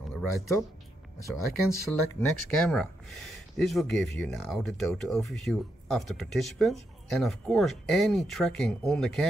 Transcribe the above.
On the right top, so I can select next camera. This will give you now the total overview of the participant and of course any tracking on the camera.